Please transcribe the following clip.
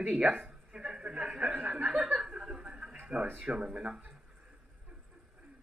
Yes. No, he's humoring me not.